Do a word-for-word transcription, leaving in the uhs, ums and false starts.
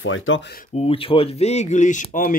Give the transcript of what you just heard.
Fajta. Úgyhogy végül is, ami